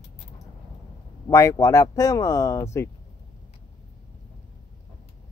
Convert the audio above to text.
Bay quả đẹp thế mà xịt.